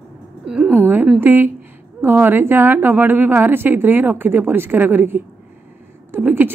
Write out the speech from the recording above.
ମୁଁ ଏମିତି ଘରେ ଯାହା ଡବାଡୁବି ବାହାରେ ସେଇଥିରେ ହିଁ ରଖିଦିଏ ପରିଷ୍କାର କରିକି। ତାପରେ କିଛି।